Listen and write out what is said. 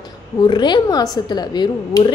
ஒரே மாதத்தில், வெறும் ஒரே